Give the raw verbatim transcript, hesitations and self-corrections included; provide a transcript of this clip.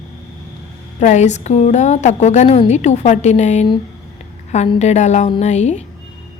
Price కూడా తక్కువగానే ఉంది, two forty nine, hundred అలా ఉన్నాయి.